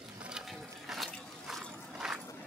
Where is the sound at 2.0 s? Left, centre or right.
Centre.